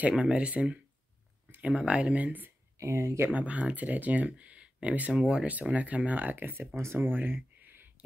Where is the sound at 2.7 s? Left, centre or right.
Right.